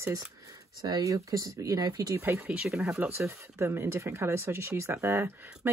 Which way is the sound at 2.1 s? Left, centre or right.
Right.